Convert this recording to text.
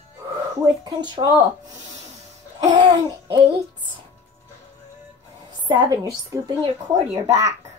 With control. And 8, 7, you're scooping your core to your back.